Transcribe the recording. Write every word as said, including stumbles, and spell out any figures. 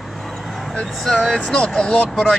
It's, uh, it's not a lot, but I